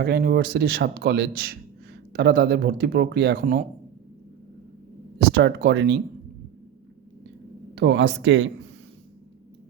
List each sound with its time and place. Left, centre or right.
0.0 s a man's voice: right
5.2 s speech: right
7.8 s a man's voice: right